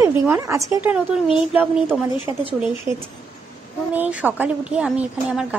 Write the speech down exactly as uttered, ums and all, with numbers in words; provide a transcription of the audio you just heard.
Everyone, আজকে একটা নতুন মিনি ব্লগ নিয়ে তোমাদের সাথে চলে এসেছি। প্রথমে সকালে উঠে আমি এখানে আমার।